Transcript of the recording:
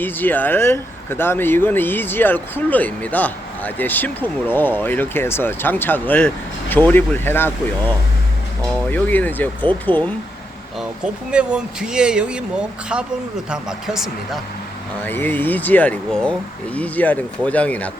EGR, 그 다음에 이거는 EGR 쿨러입니다. 이제 신품으로 이렇게 해서 장착을 조립을 해놨고요. 여기는 이제 고품에 보면 뒤에 여기 뭐 카본으로 다 막혔습니다. 이 EGR이고, EGR은 고장이 났고.